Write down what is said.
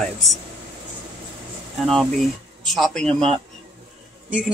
And I'll be chopping them up. You can